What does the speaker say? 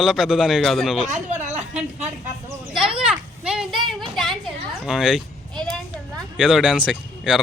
పెద్దదానివి కాదు నువ్వు. జరుగురా, మేము ఇద్దరం డాన్స్ చేద్దాం. ఏయ్. ఏ డాన్స్ చేద్దాం? ఏదో డ్యాన్స్ ఎయ్. ఎర్ర.